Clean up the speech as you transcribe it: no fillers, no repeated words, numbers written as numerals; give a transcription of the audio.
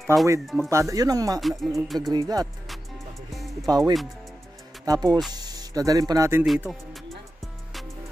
Pawid, magpada. Yun ang nagrigat. Ipawid. Tapos dadalhin pa natin dito.